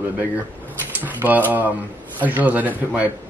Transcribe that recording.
Bit bigger. But I just realized I didn't put my